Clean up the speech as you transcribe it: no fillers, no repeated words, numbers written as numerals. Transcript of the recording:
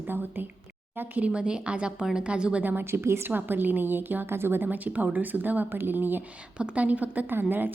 होते. या खिरीमध्ये आज आपण काजू बदामाची पेस्ट वापरली नाही आहे किंवा काजू बदामाची पावडरसुद्धा वापरलेली नाही आहे. फक्त आणि फक्त तांदळाची.